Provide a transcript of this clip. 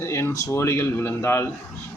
என் சோழிகள் விழுந்தால்.